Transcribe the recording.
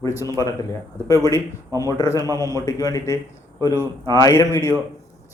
വിളിച്ചൊന്നും പറഞ്ഞിട്ടില്ല. അതിപ്പോൾ എവിടെയും മമ്മൂട്ടിയുടെ സിനിമ മമ്മൂട്ടിക്ക് വേണ്ടിയിട്ട് ഒരു 1000 വീഡിയോ.